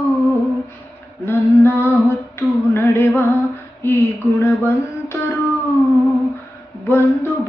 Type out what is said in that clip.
ನನ್ನ ಹೊತ್ತು ನಡೆವ ಈ ಗುಣವಂತರು ಬಂದು.